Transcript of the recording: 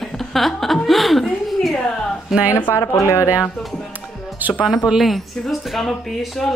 Τέλεια. Ναι, είναι πάρα πολύ ωραία. Σου πάνε πολύ. Συνήθως το κάνω πίσω,